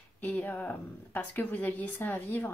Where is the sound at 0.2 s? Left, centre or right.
Left.